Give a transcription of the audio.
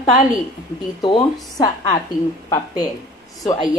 Tali dito sa ating papel. So, ayan.